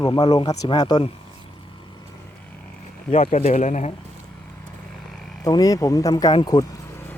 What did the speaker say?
ผมมาลงครับ15ต้น ยอดก็เดินแล้วนะฮะ ตรงนี้ผมทำการขุด